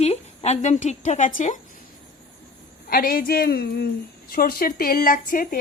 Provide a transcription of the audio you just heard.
একদম ঠিকঠাক আছে। আর এই যে সর্ষের তেল লাগছে।